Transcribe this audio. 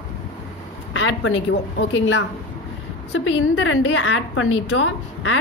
Add பண்ணிக்குவோம். ஓகேங்களா? So இப்போ இந்த ரெண்டையும் ஆட் பண்ணிட்டோம். ஆட்.